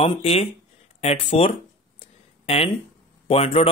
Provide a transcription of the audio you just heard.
A at 4 and point load.